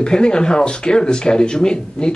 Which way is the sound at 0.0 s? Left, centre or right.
Left.